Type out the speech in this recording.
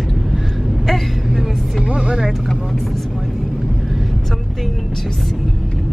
Let me see, what did I talk about this morning? Something juicy.